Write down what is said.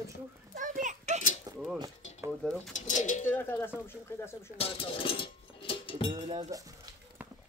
بشو. بابا درو. دست بشو، خیلی دست بشو. لحظه.